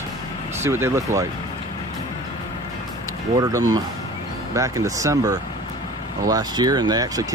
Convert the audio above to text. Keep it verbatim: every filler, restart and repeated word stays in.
Let's see what they look like. Watered them back in December of last year, and they actually came.